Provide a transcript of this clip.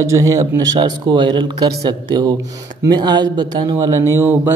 जो है अपने शॉर्ट्स को वायरल कर सकते हो। मैं आज बताने वाला नहीं हूँ।